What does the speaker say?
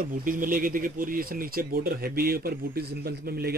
Booties मिलेगी। देखिए पूरी ये नीचे बॉर्डर हैवी है, ऊपर बूटीज सिंपल में मिलेगी।